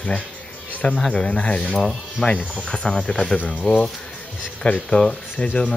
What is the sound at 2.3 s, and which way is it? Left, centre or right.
Speech, left.